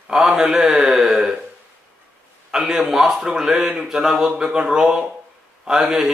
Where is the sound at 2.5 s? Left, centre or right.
Centre.